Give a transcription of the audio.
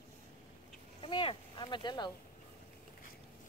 Come here, armadillo.